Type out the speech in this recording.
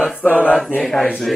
100 lat, niechaj żyje.